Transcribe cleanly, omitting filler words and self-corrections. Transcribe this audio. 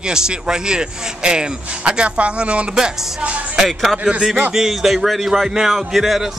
Shit right here, and I got 500 on the best. Hey, cop your DVDs. They ready right now. Get at us.